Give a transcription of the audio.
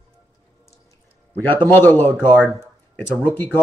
We got the Motherlode card. It's a rookie card.